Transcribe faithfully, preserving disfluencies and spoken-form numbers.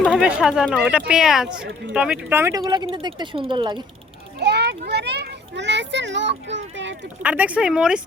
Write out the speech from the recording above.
ভাবে সাজানো। ওটা পেঁয়াজ, টমেটো, টমেটো গুলো কিন্তু দেখতে সুন্দর লাগে। একবারে মনে হচ্ছে নকল। আর দেখছো এই মরিচ।